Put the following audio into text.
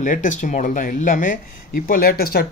Latest model தான் எல்லாமே. இப்போ லேட்டஸ்ட்டாக.